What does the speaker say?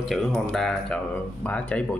Chữ Honda, trời ơi, bá cháy bộ.